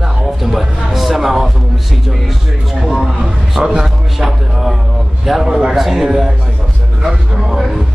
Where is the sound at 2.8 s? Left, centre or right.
Centre.